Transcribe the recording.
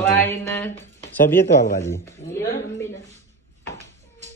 Lainen. Se on Bietualvaji. Minä.